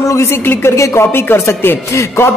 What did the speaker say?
हम लोग इसे क्लिक करके कॉपी कर सकते हैं। कॉपी।